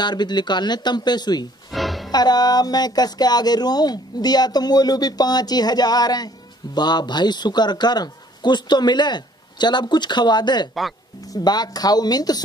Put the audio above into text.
भी निकालने तम पैसुई। अरे मैं कस के आगे रू, दिया तो मोलू भी 5 ही हजार है। वाह भाई शुक्र कर, कुछ तो मिले। चल अब कुछ खवा दे। बा खाऊ मिन तो।